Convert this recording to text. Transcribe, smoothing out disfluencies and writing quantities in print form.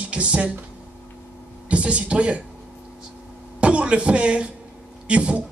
Que celle de ses citoyens. Pour le faire, il faut